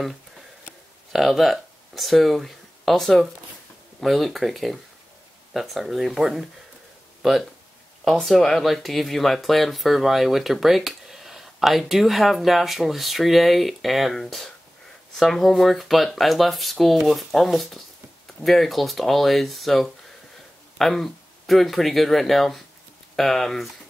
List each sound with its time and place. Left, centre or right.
1.1 s speech: centre